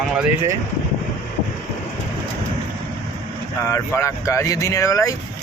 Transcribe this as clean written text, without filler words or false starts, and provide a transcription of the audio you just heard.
বাংলাদেশে। আর ফারাক্কা আজকে দিনের বেলায়।